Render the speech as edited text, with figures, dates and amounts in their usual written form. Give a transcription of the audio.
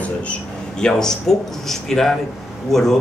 E aos poucos respirar o aroma.